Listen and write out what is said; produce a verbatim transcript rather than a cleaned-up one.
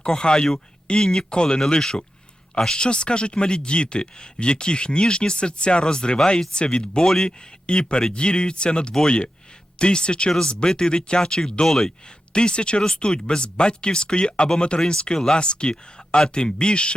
Кохаю і ніколи не лишу. А що скажуть малі діти, в яких ніжні серця розриваються від болі і переділюються надвоє? Тисячі розбитих дитячих долей, тисячі ростуть без батьківської або материнської ласки, а тим більше.